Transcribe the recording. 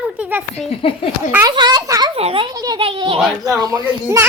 উঠে যাচ্ছে। আর সবাই সব ফ্যামিলি। পয়সা আমাকে। না।